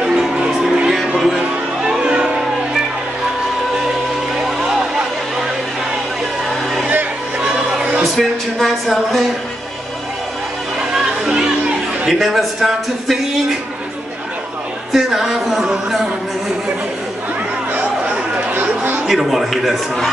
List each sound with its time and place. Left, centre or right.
0.0 s music: centre
2.0 s music: centre
4.4 s music: centre
7.3 s music: right
8.2 s speech: centre
12.1 s a man's voice: centre
14.9 s a sound: centre
17.7 s chatter: right
19.0 s a man's voice: centre